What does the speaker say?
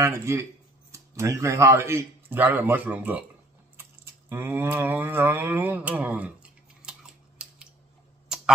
To get it. And you can't hardly eat. You got that mushroom look.